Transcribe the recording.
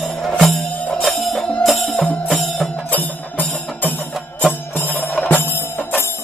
(no speech)